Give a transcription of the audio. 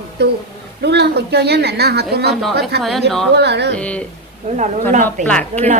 Tu lúc lo cho nhá này nó họ tu nó có thắt nhiệt quá là đó. Lúc nào lúc lo.